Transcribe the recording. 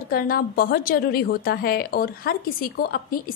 करना बहुत ज़रूरी होता है और हर किसी को अपनी।